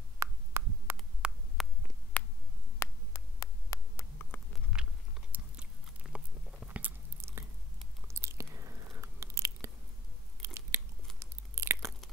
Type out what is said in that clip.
(no speech)